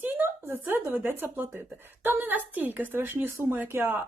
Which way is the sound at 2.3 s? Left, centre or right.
Right.